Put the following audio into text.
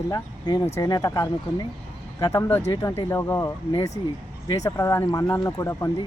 జిల్లా. నేను చేనేత కార్మికుడిని. గతంలో G20 logo నేసి దేశ ప్రధాని మన్ననలను కూడా పొంది.